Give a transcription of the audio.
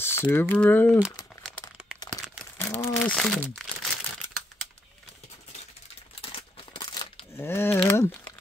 Subaru. Awesome. And